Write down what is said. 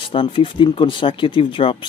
Than 15 consecutive drops.